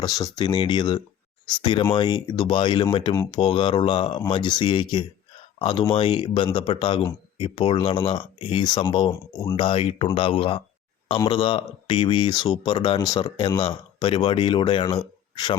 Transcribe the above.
പ്രശസ്തി നേടിയത്. സ്ഥിരമായി ദുബായിലും മറ്റും പോകാറുള്ള മജ്സിയയ്ക്ക് അതുമായി ബന്ധപ്പെട്ടാകും ഇപ്പോൾ നടന്ന ഈ സംഭവം ഉണ്ടായിട്ടുണ്ടാവുക. അമൃത TV super dancer എന്ന പരിപാടിയിലൂടെയാണ്.